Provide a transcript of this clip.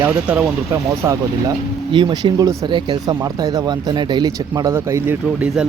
ಯಾವುದೇ ಥರ ₹1 ಮೋಸ ಆಗೋದಿಲ್ಲ. ಈ ಮಷಿನ್ಗಳು ಸರಿಯಾಗಿ ಕೆಲಸ ಮಾಡ್ತಾ ಇದಾವ ಅಂತಲೇ ಡೈಲಿ ಚೆಕ್ ಮಾಡೋದಕ್ಕೆ 5 ಲೀಟ್ರು ಡೀಸೆಲ್.